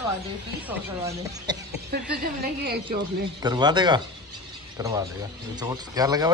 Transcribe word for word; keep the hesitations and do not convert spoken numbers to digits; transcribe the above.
करवा दे, पीस और करवा दे, फिर तुझे मिलेगी एक चॉकलेट। करवा देगा, करवा देगा। ये चोट क्या लगा?